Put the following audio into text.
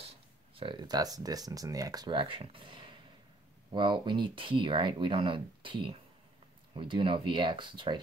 So that's the distance in the x direction. Well, we need t, right? We don't know t. We do know vx, it's right